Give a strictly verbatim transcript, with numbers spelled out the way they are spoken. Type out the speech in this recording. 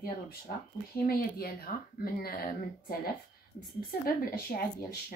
ديال البشرة والحماية ديالها من من التلف بسبب الأشعة ديال الشمس.